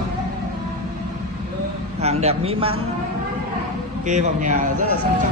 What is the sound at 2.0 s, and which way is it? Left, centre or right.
Speech, centre.